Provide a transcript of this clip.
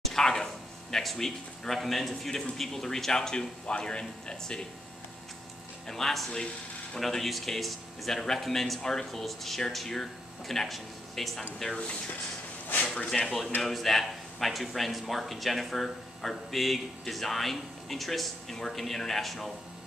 Chicago next week and recommends a few different people to reach out to while you're in that city. And lastly, one other use case is that it recommends articles to share to your connection based on their interests. So for example, it knows that my two friends, Mark and Jennifer, are big design interests and work in international